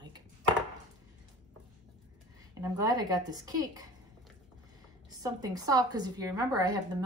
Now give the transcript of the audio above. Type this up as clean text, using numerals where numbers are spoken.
And I'm glad I got this cake, something soft, because if you remember, I have the